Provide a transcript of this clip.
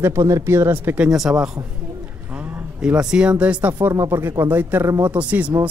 De poner piedras pequeñas abajo. Y lo hacían de esta forma porque cuando hay terremotos, sismos,